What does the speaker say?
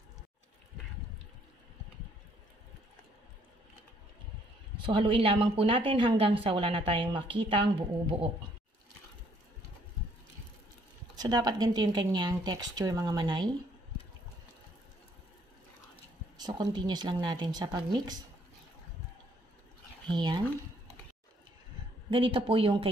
So, haluin lamang po natin hanggang sa wala na tayong makitang buo-buo. So, dapat ganito yung kanyang texture mga manay. So, continuous lang natin sa pagmix. Ayan. Ganito po yung